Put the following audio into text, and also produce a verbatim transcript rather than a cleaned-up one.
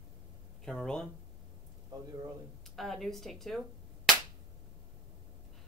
Camera rolling. Audio rolling. Uh, news take two.